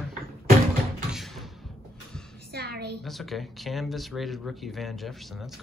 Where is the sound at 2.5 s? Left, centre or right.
Right.